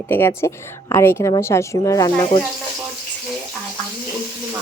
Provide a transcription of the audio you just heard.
গেছে। আর এখানে আমার শাশুড়ি মা রান্না করছে। আর আমি এইখানে।